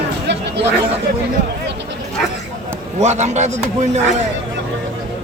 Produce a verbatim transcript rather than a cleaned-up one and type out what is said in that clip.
ওয়া দামটা তো কইলে।